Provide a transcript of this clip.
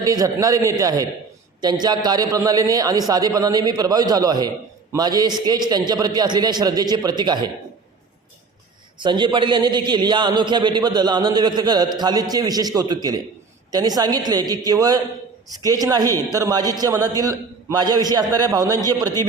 झटणारे नेते आहेत. त्यांच्या कार्यप्रणालीने आणि साधेपणाने मी प्रभावित झालो आहे. माझे स्केच त्यांच्याप्रती असलेल्या श्रद्धेचे प्रतीक आहे. संजय पाटील यांनी देखील या अनोख्या भेटीबद्दल आनंद व्यक्त करत खालिदचे विशेष कौतुक केले. त्यांनी सांगितले की केवळ स्केच नाही, तर माजिदच्या मनातील माझ्याविषयी असणाऱ्या भावनांचे प्रतिबिंब.